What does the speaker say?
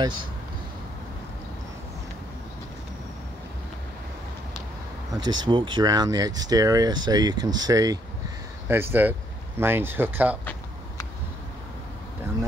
I'll just walk you around the exterior so you can see. There's the mains hookup down